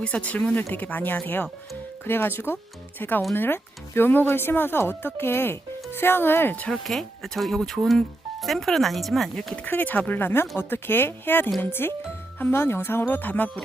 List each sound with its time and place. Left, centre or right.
0.0 s speech: left
6.7 s speech: centre
9.6 s speech: left